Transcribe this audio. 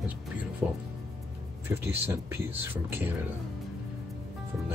This beautiful 50-cent piece from Canada from